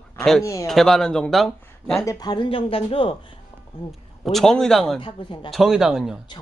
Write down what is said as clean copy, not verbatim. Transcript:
아니에요. 개바른 정당? 나한테 바른정당도 정의당은? 않다고 생각해요. 정의당은요?